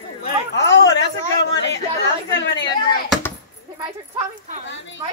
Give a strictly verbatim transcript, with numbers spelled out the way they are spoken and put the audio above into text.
Oh, that's a good one. That's a good one, Andrew. My turn. Tommy. My